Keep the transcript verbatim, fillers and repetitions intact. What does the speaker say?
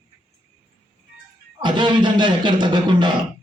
అదేవిధంగా ఎక్కడ తగ్గకుండా.